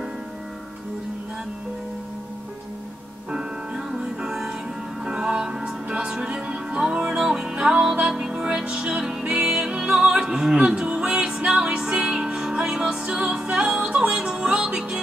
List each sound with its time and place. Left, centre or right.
3.3 s music: centre
10.2 s opera: centre
10.9 s music: centre